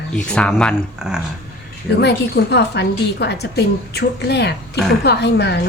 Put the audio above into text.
อีก 3 วัน หรือไม่ที่คุณพ่อฝันดีก็อาจจะเป็นชุดแรกที่คุณพ่อให้มา